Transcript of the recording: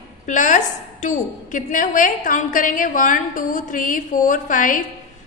Plus 2 कितने हुए? Count करेंगे 1 2 3 4 5।